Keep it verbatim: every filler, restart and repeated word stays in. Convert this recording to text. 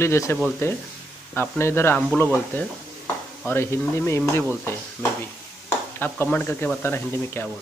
जैसे बोलते हैं, अपने इधर आम्बुलो बोलते हैं और हिंदी में इमली बोलते हैं। मे बी आप कमेंट करके बताना हिंदी में क्या बोलते हैं।